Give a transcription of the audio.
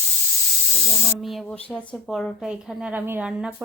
এই যে আমার মেয়ে বসে আছে পরোটা এখানে, আর আমি রান্না।